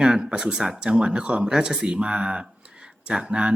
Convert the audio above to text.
งานปศุสัตว์จังหวัดนครราชสีมา จากนั้น